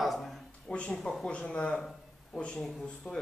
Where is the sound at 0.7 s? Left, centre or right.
Centre.